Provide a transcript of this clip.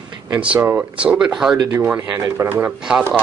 And so it's a little bit hard to do one-handed, but I'm going to pop